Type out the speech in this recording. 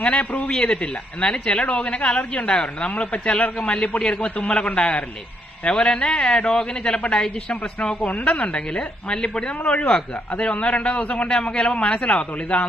അങ്ങനെ പ്രൂവ് ചെയ്തിട്ടില്ല. എന്നാലും ചില ഡോഗിനൊക്കെ അലർജി ഉണ്ടാകാറുണ്ട്. നമ്മളിപ്പോൾ ചിലർക്ക് മല്ലിപ്പൊടി എടുക്കുമ്പോൾ തുമ്മലൊക്കെ ഉണ്ടാകാറില്ലേ, അതേപോലെ തന്നെ ഡോഗിന് ചിലപ്പോൾ ഡൈജഷൻ പ്രശ്നമൊക്കെ ഉണ്ടെന്നുണ്ടെങ്കിൽ മല്ലിപ്പൊടി നമ്മൾ ഒഴിവാക്കുക. അത് ഒന്നോ രണ്ടോ ദിവസം കൊണ്ട് നമുക്ക് ചിലപ്പോൾ മനസ്സിലാവത്തുള്ളൂ.